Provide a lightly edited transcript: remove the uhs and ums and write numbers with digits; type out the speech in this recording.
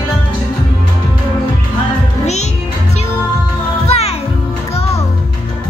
3, 2, 1, go.